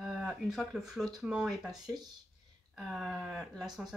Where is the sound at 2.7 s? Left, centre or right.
Centre.